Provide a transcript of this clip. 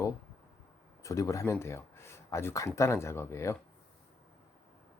조립을 하면 돼요. 아주 간단한 작업이에요.